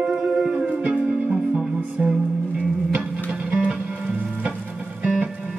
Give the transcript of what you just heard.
I find myself.